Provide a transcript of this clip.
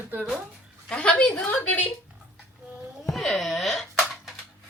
കാമി, ഇത് നോക്കടി.